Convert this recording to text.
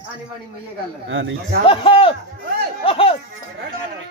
आनी बानी में ये गल। हां, नहीं।